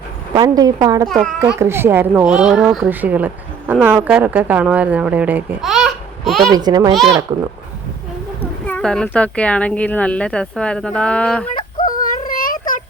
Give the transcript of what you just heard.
പണ്ട് ഈ പാടത്തൊക്കെ കൃഷിയായിരുന്നു, ഓരോരോ കൃഷികൾ. അന്ന് ആൾക്കാരൊക്കെ കാണുമായിരുന്നു അവിടെ ഇവിടെയൊക്കെ. ഇപ്പം വിജനമായിട്ട് കിടക്കുന്നു. സ്ഥലത്തൊക്കെ ആണെങ്കിൽ നല്ല രസമായിരുന്നടാ. കുറേ.